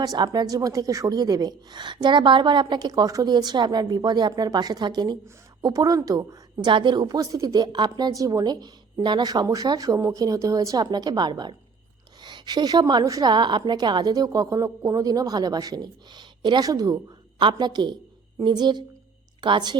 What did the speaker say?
আপনার জীবন থেকে সরিয়ে দেবে, যারা বারবার আপনাকে কষ্ট দিয়েছে, আপনার বিপদে আপনার পাশে থাকেনি, উপরন্তু যাদের উপস্থিতিতে আপনার জীবনে নানা সমস্যার সম্মুখীন হতে হয়েছে আপনাকে বারবার, সেই সব মানুষরা আপনাকে আদতেও কখনো কোনোদিনও ভালোবাসেনি। এরা শুধু আপনাকে নিজের কাছে।